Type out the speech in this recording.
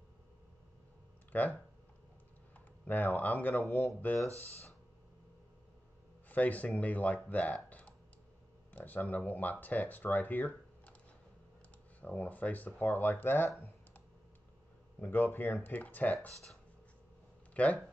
Okay. Now I'm going to want this facing me like that. Right, so I'm going to want my text right here. So I want to face the part like that. I'm going to go up here and pick text. Okay.